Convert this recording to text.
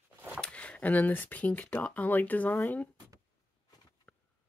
And then this pink dot like design.